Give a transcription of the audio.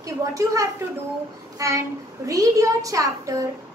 What you have to do and read your chapter.